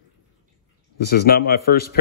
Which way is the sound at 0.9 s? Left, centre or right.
Left.